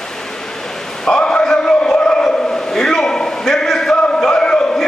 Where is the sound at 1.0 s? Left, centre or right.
Centre.